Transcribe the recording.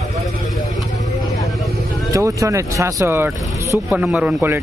1466, super number 1 quality.